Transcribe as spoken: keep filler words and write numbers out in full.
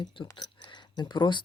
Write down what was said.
Тут не просто.